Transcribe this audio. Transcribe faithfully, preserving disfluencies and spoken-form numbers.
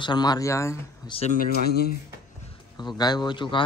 शर्मा रिया है, उससे मिलवाएंगे। वो गायब हो चुका है।